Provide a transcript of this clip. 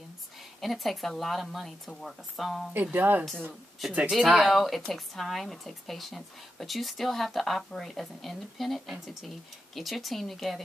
And it takes a lot of money to work a song. It does. To shoot a video. Time. It takes time. It takes patience. But you still have to operate as an independent entity. Get your team together.